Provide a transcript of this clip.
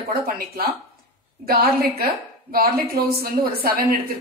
கூட பண்ணிக்கலாம். Garlic gloves வந்து ஒரு 7 எடுத்து.